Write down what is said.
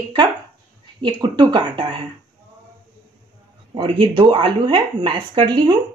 1 cup ये कुट्टू का आटा है और ये 2 आलू है, मैश कर ली हूँ।